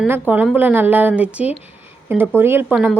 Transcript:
குழம்புல நல்லா இருந்துச்சு. இந்த பொரியல் பண்ணும்போது.